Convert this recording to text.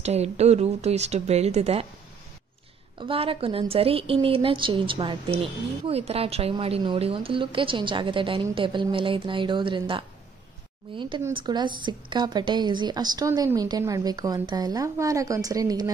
ಇಟ್ಟು ರೂಟು ಇಷ್ಟು ಬೆಳೆದಿದೆ. ವಾರಕ್ಕೊಂದೊಂದ್ಸರಿ ಈ ನೀರನ್ನ ಚೇಂಜ್ ಮಾಡ್ತೀನಿ. ನೀವು ಈ ಥರ ಟ್ರೈ ಮಾಡಿ ನೋಡಿ, ಒಂದು ಲುಕ್ಕೇ ಚೇಂಜ್ ಆಗುತ್ತೆ ಡೈನಿಂಗ್ ಟೇಬಲ್ ಮೇಲೆ ಇದನ್ನ ಇಡೋದ್ರಿಂದ. ಮೇಂಟೆನೆನ್ಸ್ ಕೂಡ ಸಿಕ್ಕಾಪಟ್ಟೆ ಈಸಿ, ಅಷ್ಟೊಂದೇನು ಮೇಂಟೈನ್ ಮಾಡಬೇಕು ಅಂತ ಇಲ್ಲ. ವಾರಕ್ಕೊಂದ್ಸರಿ ನೀರನ್ನ